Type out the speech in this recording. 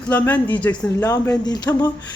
Siklamen diyeceksin. Lamen değil, tamam.